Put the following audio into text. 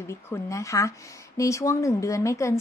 วิตคุณนะคะ ในช่วง 1 เดือนไม่เกิน